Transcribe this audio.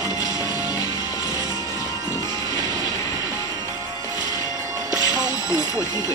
超捕获机会。